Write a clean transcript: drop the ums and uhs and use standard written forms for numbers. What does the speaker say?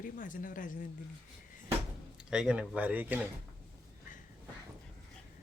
माझं नाव राजनंदिनी. आहे की नाही भारी आहे की नाही?